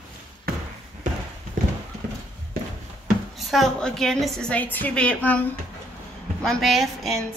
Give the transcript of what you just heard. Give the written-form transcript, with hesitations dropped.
So again, this is a 2-bedroom, 1 bath and